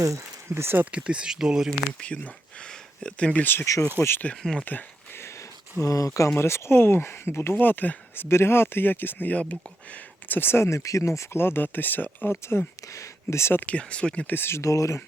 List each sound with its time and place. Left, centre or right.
0.0 s speech: right
0.9 s speech: centre
1.9 s speech: centre
4.0 s speech: left
4.7 s speech: left
5.8 s speech: left
6.3 s speech: left; by 14.3 s centre
14.3 s speech: left